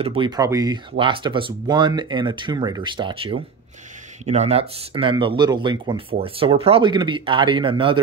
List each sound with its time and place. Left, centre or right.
0.0 s speech: centre